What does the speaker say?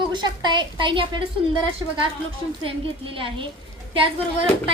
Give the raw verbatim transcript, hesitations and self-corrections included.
बघू शकताय, ताईने आपल्याकडे सुंदर अशी बघा अष्टलक्ष्मी फ्रेम घेतलेली आहे. त्याचबरोबर.